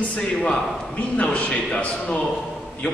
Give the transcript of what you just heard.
生はみんな教えたその。